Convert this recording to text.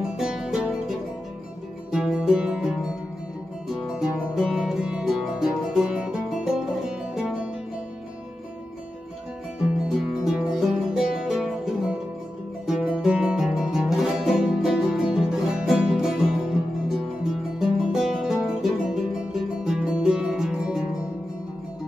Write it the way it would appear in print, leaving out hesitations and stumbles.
(no speech)